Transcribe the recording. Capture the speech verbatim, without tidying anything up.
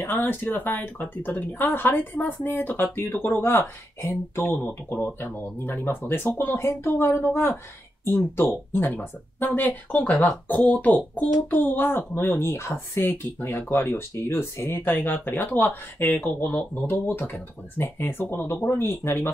あーんしてくださいとかって言った時に、あー、腫れてますねとかっていうところが、扁桃のところ、あの、になりますので、そこの扁桃があるのが、咽頭になります。なので、今回は喉頭。喉頭はこのように発声器の役割をしている声帯があったり、あとは、えー、ここの喉仏のところですね。えー、そこのところになります。